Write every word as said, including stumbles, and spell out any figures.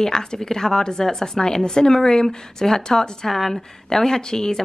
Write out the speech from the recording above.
We asked if we could have our desserts last night in the cinema room, so we had tarte tatin, then we had cheese, and